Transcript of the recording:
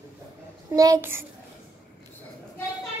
Next.